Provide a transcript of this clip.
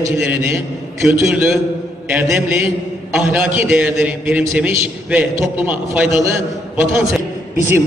Öğrencilerini kültürlü, erdemli, ahlaki değerleri benimsemiş ve topluma faydalı vatan bizim.